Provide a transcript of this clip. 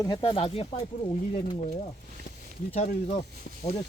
했다 나중에 파이프를 올리려는 거예요. 1차로 여기서 어렸을